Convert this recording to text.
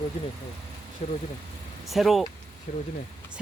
세로지네. 세로지네. 세로지네.